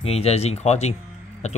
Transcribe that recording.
Nhưng dây zin khó zin.